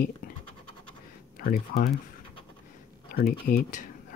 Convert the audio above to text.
35, 38,